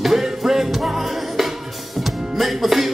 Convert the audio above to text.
Red, red wine, make me feel.